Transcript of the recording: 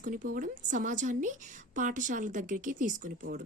పోవడం, సమాజాన్ని పాఠశాల దగ్గరికి తీసుకుని పోవడం.